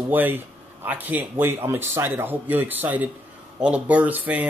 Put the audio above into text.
Away. I can't wait. I'm excited. I hope you're excited. All the Birds fans.